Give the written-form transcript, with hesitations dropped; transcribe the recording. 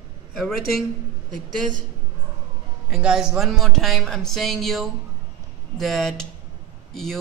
Everything like this. And guys, one more time I'm saying you that you